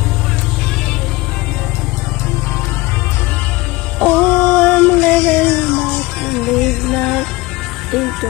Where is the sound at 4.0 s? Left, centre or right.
Left.